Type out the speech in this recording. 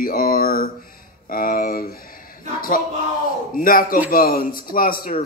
Are Knucklebones, Knucklebones, Cluster.